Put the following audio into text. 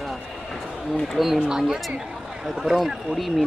3 kilo மீன் வாங்கியாச்சுங்க. அதுக்கப்புறம் பொடி மீன்.